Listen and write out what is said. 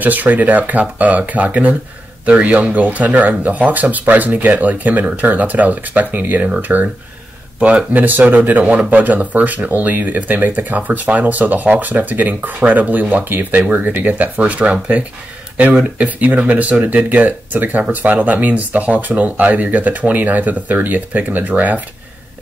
Just traded out Kahkonen, their young goaltender. The Hawks, I'm surprised to get like him in return. That's what I was expecting to get in return. But Minnesota didn't want to budge on the first, and only if they make the conference final. So the Hawks would have to get incredibly lucky if they were going to get that first round pick. And even if Minnesota did get to the conference final, that means the Hawks would either get the 29th or the 30th pick in the draft.